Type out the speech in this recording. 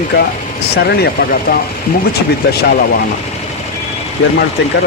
ಸರಣಿ ಅಪಘಾತ, ಮುಗುಚಿ ಬಿದ್ದ ಶಾಲಾ ವಾಹನ. ಎರ್ಮಾಳು ತೆಂಕರ್.